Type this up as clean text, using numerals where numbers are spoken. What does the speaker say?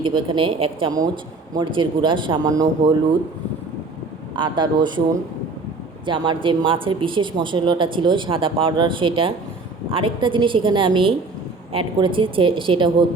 দেবো এখানে 1 চামচ মরিচের গুঁড়া, সামান্য হলুদ, আদা রসুন, যে আমার যে মাছের বিশেষ মশলাটা ছিল সাদা পাউডার সেটা। আরেকটা জিনিস এখানে আমি অ্যাড করেছি, সেটা।